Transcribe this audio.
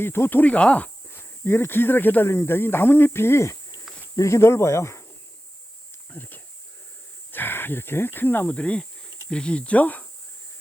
이 도토리가 이렇게 기다랗게 달립니다. 이 나뭇잎이 이렇게 넓어요. 이렇게. 자, 이렇게 큰 나무들이 이렇게 있죠.